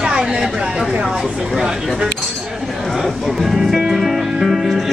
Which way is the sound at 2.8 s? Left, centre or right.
Centre.